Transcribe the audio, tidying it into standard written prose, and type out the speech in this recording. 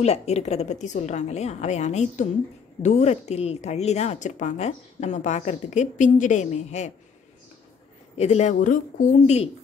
இருக்கிறத பற்றி சொல்கிறாங்க இல்லையா? அவை அனைத்தும் தூரத்தில் தள்ளி தான் வச்சுருப்பாங்க நம்ம பார்க்குறதுக்கு. பிஞ்சிடே மேஹே, இதில் ஒரு கூண்டில்.